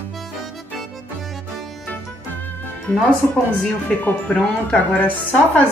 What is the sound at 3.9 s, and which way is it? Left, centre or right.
Speech, centre.